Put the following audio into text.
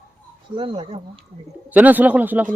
চোলা নালাগে, হ'ব। চোলা, চোলা খোলা, চোলা খোলা।